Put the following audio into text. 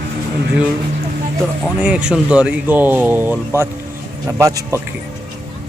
View তো অনেক সুন্দর। ইগল, বাজ পাখি।